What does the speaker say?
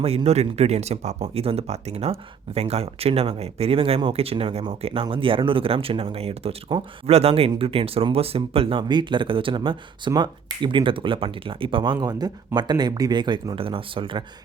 நம்ம இன்னொரு இன்க்ரீடியன்ஸையும் பார்ப்போம். இது வந்து பார்த்திங்கன்னா வெங்காயம், சின்ன வெங்காயம், பெரிய வெங்காயமும் ஓகே, சின்ன வெங்காயமும் ஓகே. நாங்கள் வந்து 200 கிராம் சின்ன வெங்காயம் எடுத்து வச்சிருக்கோம். இவ்வளோ தாங்க இன்க்ரீடியன்ஸ், ரொம்ப சிம்பிள் தான். வீட்டில் இருக்கிறத வச்சு நம்ம சும்மா இப்படின்றதுக்குள்ளே பண்ணிடலாம். இப்போ வாங்க வந்து மட்டனை எப்படி வேக வைக்கணுன்றதை நான் சொல்கிறேன்.